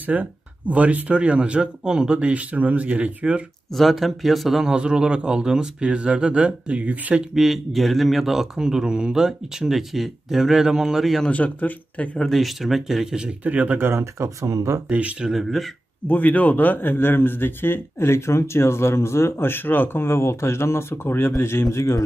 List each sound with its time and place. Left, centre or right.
0.0 s speech: right
3.7 s a man's voice: centre
4.6 s speech: centre
7.3 s a man's voice: centre
11.2 s speech: left
12.2 s a man's voice: centre
13.4 s speech: right
13.7 s speech: right
14.2 s speech: right
14.9 s speech: right
15.2 s a man's voice: centre
16.1 s a man's voice: left